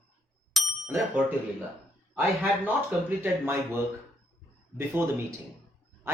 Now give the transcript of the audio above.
ಅಂದ್ರೆ ಹೊರಟಿರ್ಲಿಲ್ಲ. I had not completed my work before the meeting.